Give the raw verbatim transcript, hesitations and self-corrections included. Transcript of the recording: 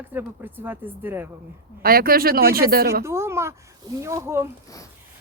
Треба працювати з деревами. А яке жіноче Людина дерево? свідома, в нього.